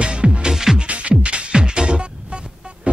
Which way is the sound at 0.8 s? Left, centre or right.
Right.